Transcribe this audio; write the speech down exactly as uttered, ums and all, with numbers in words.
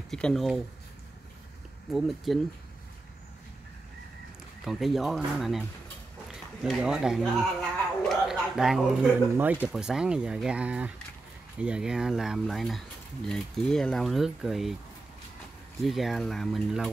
Chiếc cano bốn mươi chín. Còn cái gió của nó nè anh em, cái gió đang đang mình mới chụp hồi sáng, bây giờ ra bây giờ ra làm lại nè, giờ chỉ lau nước rồi chỉ ra là mình lau.